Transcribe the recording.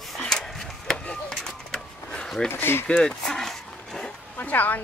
Pretty good. Watch out on.